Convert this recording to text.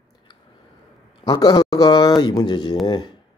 아까가 이 문제지.